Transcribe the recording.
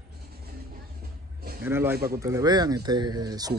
Mírenlo ahí para que ustedes vean. Este es su